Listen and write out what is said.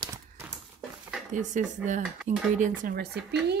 This is the ingredients and recipe.